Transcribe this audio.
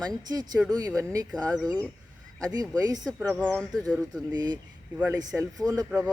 మంచి చెడు ఇవన్నీ కాదు, అది వయసు ప్రభావంతో జరుగుతుంది. ఇవాళ ఈ సెల్ ఫోన్ల ప్రభావం.